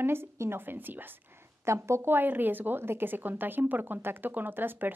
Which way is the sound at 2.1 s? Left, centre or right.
Right.